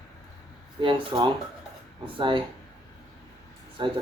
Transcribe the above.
เรียงสอง เอาใส่